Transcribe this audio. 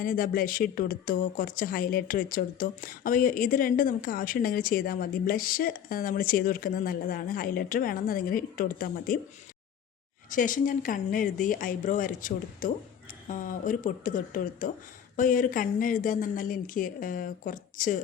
ഞാനിതാ ബ്ലഷ് ഇട്ട് കൊടുത്തു, കുറച്ച് ഹൈലൈറ്റർ വെച്ച് കൊടുത്തു. അപ്പോൾ ഇത് രണ്ടും നമുക്ക് ആവശ്യമുണ്ടെങ്കിൽ ചെയ്താൽ മതി. ബ്ലഷ് നമ്മൾ ചെയ്ത് കൊടുക്കുന്നത് നല്ലതാണ്. ഹൈലൈറ്റർ വേണമെന്നുണ്ടെങ്കിൽ ഇട്ട് കൊടുത്താൽ മതി. ശേഷം ഞാൻ കണ്ണെഴുതി ഐബ്രോ വരച്ചു കൊടുത്തു, ഒരു പൊട്ട് തൊട്ട് കൊടുത്തു. അപ്പോൾ ഈ ഒരു കണ്ണെഴുതുക എന്ന് പറഞ്ഞാൽ എനിക്ക് കുറച്ച്